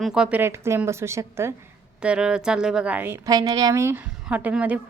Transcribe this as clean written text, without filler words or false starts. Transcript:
Copyright claim बसू शकतं. तर चाललो आहे बघा आम्ही. फायनली आम्ही हॉटेलमध्ये.